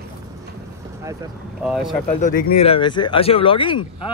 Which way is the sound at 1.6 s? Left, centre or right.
Centre.